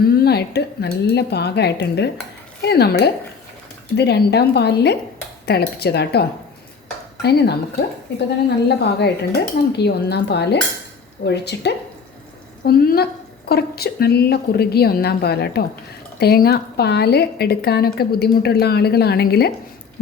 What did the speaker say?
നന്നായിട്ട് നല്ല പാകമായിട്ടുണ്ട്. ഇനി നമ്മൾ ഇത് രണ്ടാം പാലിൽ തിളപ്പിച്ചതാട്ടോ. അതിന് നമുക്ക് ഇപ്പോൾ തന്നെ നല്ല പാകമായിട്ടുണ്ട്. നമുക്ക് ഈ ഒന്നാം പാല് ഒഴിച്ചിട്ട് ഒന്ന് കുറച്ച് നല്ല കുറുകിയ ഒന്നാം പാലാട്ടോ. തേങ്ങ പാല് എടുക്കാനൊക്കെ ബുദ്ധിമുട്ടുള്ള ആളുകളാണെങ്കിൽ.